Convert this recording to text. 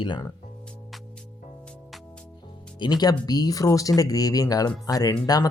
ാണ്. എനിക്ക് ആ ബീഫ് റോസ്റ്റിന്റെ ഗ്രേവിയെക്കാളും ആ രണ്ടാമത്തെ.